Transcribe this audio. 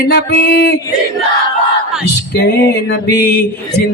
নবী, ইশকে নবী।